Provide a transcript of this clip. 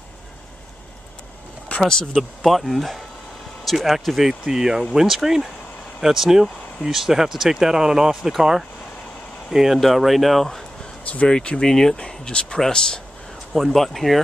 Press of the button to activate the windscreen. That's new. You used to have to take that on and off the car, and right now it's very convenient. You just press one button here.